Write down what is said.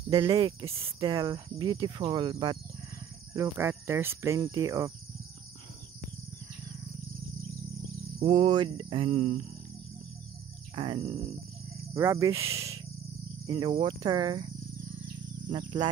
The lake is still beautiful, but look at, there's plenty of wood and rubbish in the water. Not